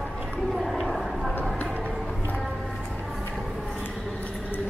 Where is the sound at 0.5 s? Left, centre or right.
Centre.